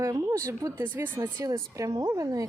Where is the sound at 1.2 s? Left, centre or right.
Right.